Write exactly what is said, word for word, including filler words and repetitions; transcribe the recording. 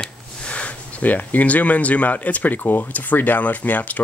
So yeah, you can zoom in, zoom out. It's pretty cool. It's a free download from the App Store.